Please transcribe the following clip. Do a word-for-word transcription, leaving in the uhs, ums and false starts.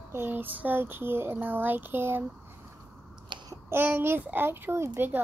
And he's so cute and I like him. And he's actually bigger.